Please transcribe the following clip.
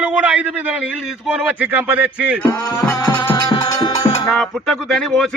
కూడా 5 బిందెల నీళ్లు తీసుకొని వచ్చి గంప తెచ్చి నా పుట్టకు దని పోసి.